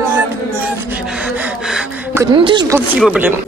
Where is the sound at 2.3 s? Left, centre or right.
Centre.